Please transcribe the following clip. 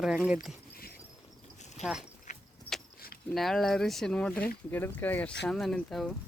ಹೆಂಗೈತಿ. ಹಾಂ, ನೆರಳು ಹರಿಸಿ ನೋಡ್ರಿ, ಗಿಡದ ಕೆಳಗೆ ಎಷ್ಟು ಚಂದ ನಿಂತಾವು.